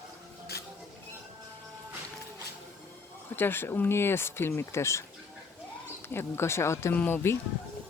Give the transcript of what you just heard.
Chociaż u mnie jest filmik też, jak Gosia o tym mówi.